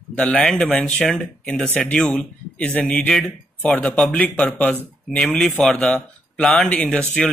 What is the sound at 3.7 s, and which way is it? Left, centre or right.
Speech, left.